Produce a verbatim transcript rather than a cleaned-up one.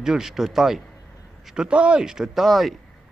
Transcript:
Gueule, je te taille. Je te taille, je te taille.